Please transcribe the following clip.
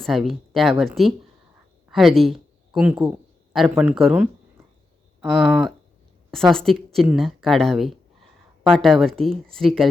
असावी. त्यावरती हळदी कुंकू अर्पण करून स्वस्तिक चिन्ह काढावे. पाटावरती.